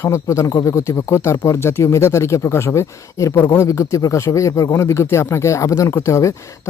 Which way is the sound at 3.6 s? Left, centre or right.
Left.